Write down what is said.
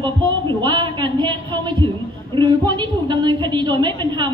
ปโภคหรือว่าการแพทย์เข้าไม่ถึง หรือคนที่ถูกดำเนินคดีโดยไม่เป็นธรรม